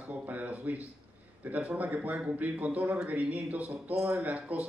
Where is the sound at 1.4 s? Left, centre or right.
Right.